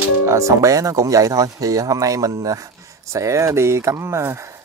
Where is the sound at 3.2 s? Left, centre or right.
Right.